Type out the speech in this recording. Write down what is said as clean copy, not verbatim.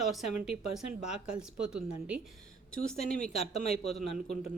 Are 70% బాగా కలిసిపోతుందండి. చూస్తేనే మీకు అర్థమైపోతుంది అనుకుంటున్నాను.